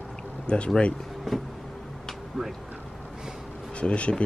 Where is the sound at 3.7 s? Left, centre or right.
Left.